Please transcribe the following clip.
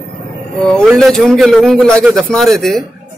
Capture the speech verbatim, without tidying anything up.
Old age home के लोगों को लाके दफना रहे थे।